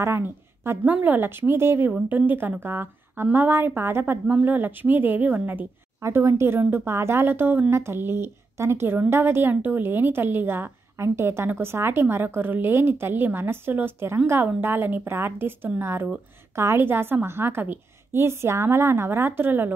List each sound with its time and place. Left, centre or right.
0.0 s a woman's voice: right
1.9 s a woman's voice: right
5.9 s a woman's voice: right